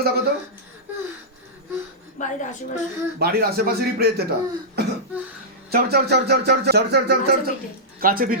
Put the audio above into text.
দেখো তো। বাড়ির আশেপাশে। বাড়ির আশেপাশেরই প্রেত এটা। চর চর চর চর চর চর চর চর চর চর। কাছে পিঠে।